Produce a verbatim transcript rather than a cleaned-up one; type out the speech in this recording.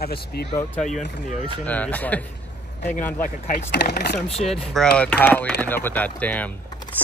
Have a speedboat tow you in from the ocean, and you're just like hanging on to like a kite string or some shit. Bro, at Poway, we'd end up with that damn.